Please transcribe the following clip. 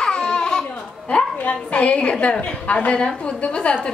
ඈ? ඒක තමයි. අද නම් පුදුම සතුටු.